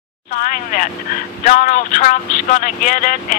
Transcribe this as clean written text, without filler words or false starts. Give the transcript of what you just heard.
Sign that Donald Trump's going to get it.